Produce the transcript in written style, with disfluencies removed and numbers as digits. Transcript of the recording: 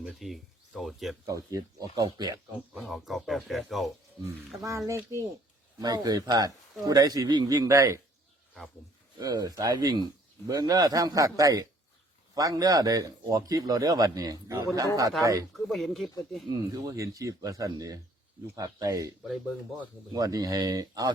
ไปที่97 97ออก98 มันออก9889 อืม แต่ว่าเลขวิ่ง ไม่เคยพลาด ผู้ใดสิวิ่งวิ่งได้ ครับผม เออ สายวิ่ง เบิ่งเด้อทางภาคใต้ ฟังเด้อได้ออกคลิปเราเด้อบัดนี้อยู่ทาง คนโทรมาถาม ภาคใต้ คือบ่เห็นคลิปว่าติ อืมคือว่าเห็นชีพว่าซั่นนี่อยู่ภาคใต้ บ่ได้เบิ่งบ่ถึง งวดนี้ให้เอา